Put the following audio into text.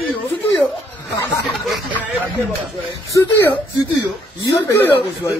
Surtout yo. Surtout yo. Surtout yo. Surtout yo.